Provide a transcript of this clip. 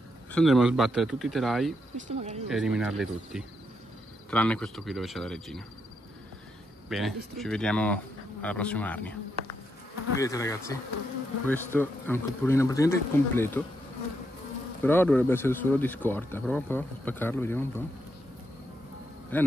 Adesso andremo a sbattere tutti i telai e eliminarli tutti, tranne questo qui dove c'è la regina. Bene, ci vediamo alla prossima arnia. Vedete ragazzi, questo è un coppolino praticamente completo, però dovrebbe essere solo di scorta. Prova un po' a spaccarlo, vediamo un po'.